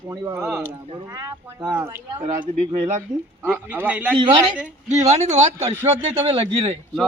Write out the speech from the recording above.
પોણી વાળા બરોબર. હા, રાતે બીક નહીં લાગતી? બીક નહીં લાગતી રાતે? દીવાની તો વાત કરશો જ નહીં તમે, લગી રહી.